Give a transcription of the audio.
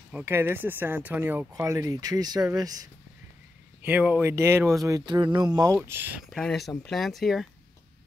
Okay, this is San Antonio Quality Tree Service. Here what we did was we threw new mulch, planted some plants here.